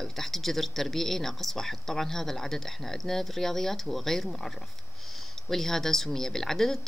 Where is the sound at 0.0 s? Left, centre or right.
Centre.